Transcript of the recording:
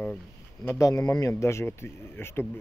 На данный момент даже вот, чтобы